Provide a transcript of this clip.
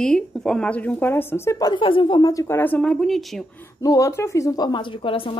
E um formato de um coração. Você pode fazer um formato de coração mais bonitinho. No outro eu fiz um formato de coração.